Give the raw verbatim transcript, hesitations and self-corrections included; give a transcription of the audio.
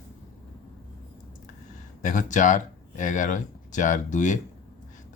দেখো চার এগারোয় চার দুয়ে।